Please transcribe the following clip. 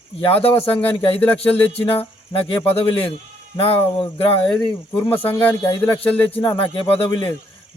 యాదవ సంఘానికి 5 లక్షలు తెచ్చినా నాకు ఏ పదవి లేదు. నా ఏది కుర్మ సంఘానికి 5 లక్షలు తెచ్చినా నాకు ఏ పదవి లేదు.